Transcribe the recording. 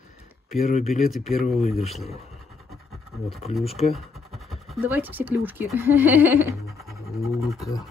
Первый билет и первый выигрышный. Вот клюшка. Давайте все клюшки. Лунка.